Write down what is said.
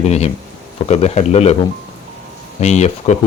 ഇദ്നിഹിം ഫഖദ് ഹല്ല ലഹും അൻ യഫ്ഖഹു.